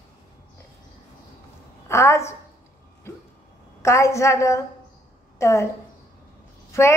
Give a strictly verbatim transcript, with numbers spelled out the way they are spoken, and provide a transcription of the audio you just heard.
आज काय झालं तर फेड.